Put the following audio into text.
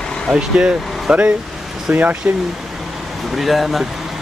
A ještě tady, poslední návštěvník. Dobrý den.